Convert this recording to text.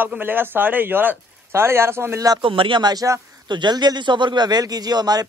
आपको मिलेगा 1150 में मिल रहा है आपको मरियम आयशा। तो जल्दी जल्दी इस ऑफर को अवेल कीजिए और हमारे।